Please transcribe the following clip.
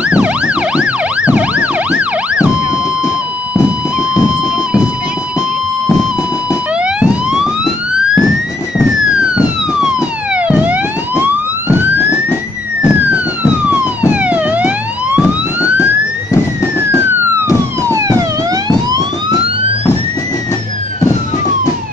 (no speech)